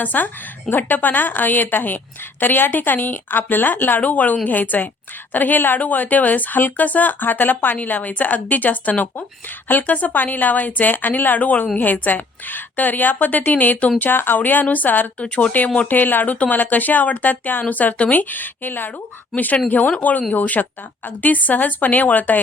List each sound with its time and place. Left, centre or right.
0.0 s speech: left
14.0 s speech: left
15.2 s speech: left